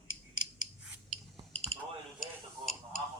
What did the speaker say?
Троє людей також ногами.